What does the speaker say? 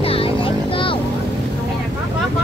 Rồi để cô.